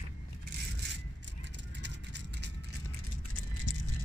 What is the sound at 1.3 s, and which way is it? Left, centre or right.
Vehicle, right.